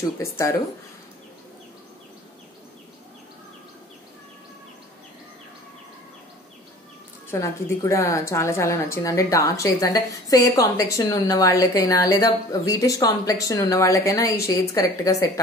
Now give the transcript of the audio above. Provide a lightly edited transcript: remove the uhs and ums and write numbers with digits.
చూపిస్తారు. సో నాకు ఇది కూడా చాలా చాలా నచ్చింది. అంటే డార్క్ షేడ్స్, అంటే ఫేర్ కాంప్లెక్షన్ ఉన్న వాళ్ళకైనా లేదా వీటిష్ కాంప్లెక్షన్ ఉన్న వాళ్ళకైనా ఈ షేడ్స్ కరెక్ట్ గా సెట్.